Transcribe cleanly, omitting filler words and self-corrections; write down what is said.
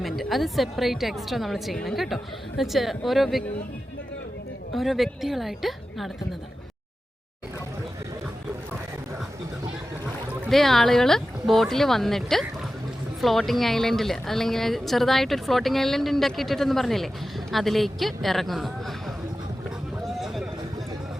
അത് separate extra നമ്മൾ ചെയ്യണം കേട്ടോ. എന്നുവെച്ചാൽ ഓരോ വ്യക്തികളായിട്ട് നടത്തുന്നതാണ്. ഇതേ ആളുകൾ ബോട്ടിൽ വന്നിട്ട് ഫ്ലോട്ടിംഗ് ഐലൻഡിൽ, അല്ലെങ്കിൽ ചെറുതായിട്ടൊരു ഫ്ലോട്ടിംഗ് ഐലൻഡ് ഉണ്ടാക്കിയിട്ടെന്ന് പറഞ്ഞില്ലേ, അതിലേക്ക് ഇറങ്ങുന്നു.